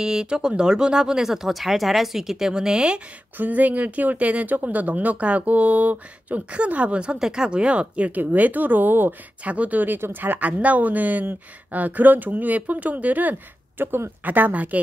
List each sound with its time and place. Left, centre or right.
0.0 s speech: centre
3.3 s speech: right
7.2 s speech: centre; by 8.2 s right
8.2 s speech: right
9.4 s speech: right
14.2 s speech: right